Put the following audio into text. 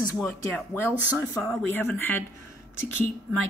Has worked out well so far. We haven't had to keep making.